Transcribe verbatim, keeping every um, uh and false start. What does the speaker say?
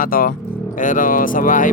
To. Pero sa bahay.